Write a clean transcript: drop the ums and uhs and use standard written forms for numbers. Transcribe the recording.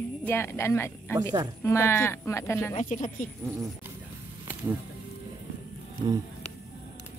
Dia dan mak ambil. Besar. Mak tanam. Masih kecil.